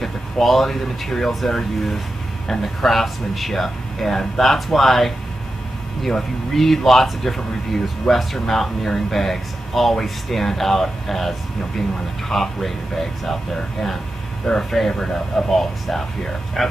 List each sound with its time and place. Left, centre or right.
0.0 s speech: centre